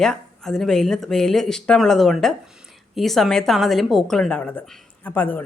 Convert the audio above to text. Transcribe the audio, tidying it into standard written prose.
അതിന് വെയിൽ ഇഷ്ടമുള്ളത് കൊണ്ട് ഈ സമയത്താണ് അതിലും പൂക്കളുണ്ടാവുന്നത്. അപ്പോൾ അതുകൊണ്ട്.